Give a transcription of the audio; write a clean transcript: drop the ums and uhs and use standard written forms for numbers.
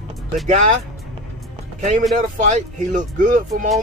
The guy came in there to fight. He looked good for a moment.